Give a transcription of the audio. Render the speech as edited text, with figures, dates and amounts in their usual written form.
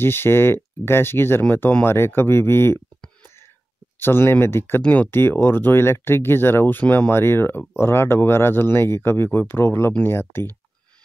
जिससे gas geyser में तो हमारे कभी भी चलने में दिक्कत नहीं होती और जो इलेक्ट्रिक गीज़र है उसमें हमारी राड वगैरह जलने की कभी कोई प्रॉब्लम नहीं आती।